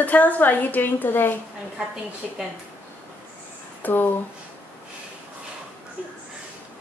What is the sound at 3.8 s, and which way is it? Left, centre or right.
Speech, left.